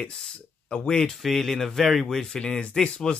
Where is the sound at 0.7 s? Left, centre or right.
Left.